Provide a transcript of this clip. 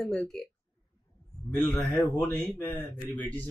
मिलके? मिल रहे हो नहीं, मैं मेरी बेटी से।